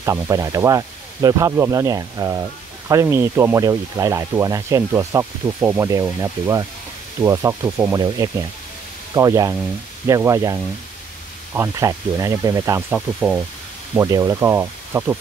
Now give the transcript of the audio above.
ต่ำลงไปหน่อย แต่ว่าโดยภาพรวมแล้วเนี่ย เขายังมีตัวโมเดลอีกหลาย ๆ ตัวนะ เช่นตัว Stock to Flow Model นะครับ หรือว่าตัว Stock to Flow Model X เนี่ย ก็ยังเรียกว่ายัง on track อยู่นะ ยังเป็นไปตาม Stock to Flow Model แล้วก็ Stock to